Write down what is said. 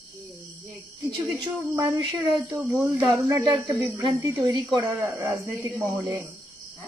কিছু কিছু মানুষের হয়তো ভুল ধারণাটা একটা বিভ্রান্তি তৈরি করা রাজনৈতিক মহলে।